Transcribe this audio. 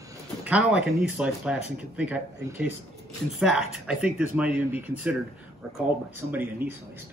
Kind of like a knee slice pass. In fact, I think this might even be considered or called by somebody a knee slice.